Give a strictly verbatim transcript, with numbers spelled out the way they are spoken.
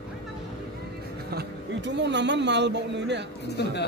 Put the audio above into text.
YouTube mo naman mal bau nui ne.